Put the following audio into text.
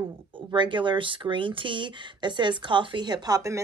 Regular screen tee that says coffee hip hop and